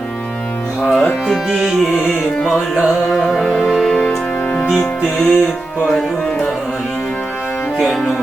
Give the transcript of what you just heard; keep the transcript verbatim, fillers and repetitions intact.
হাত দিয়ে মালা দিতে পারো নাই কেন?